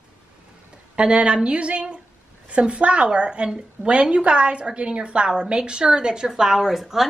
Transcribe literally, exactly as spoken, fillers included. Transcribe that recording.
And then I'm using some flour, and when you guys are getting your flour, make sure that your flour is